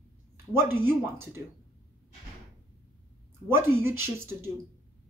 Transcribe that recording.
What do you want to do? What do you choose to do?